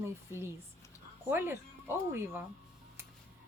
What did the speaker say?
Фліс. Колір олива.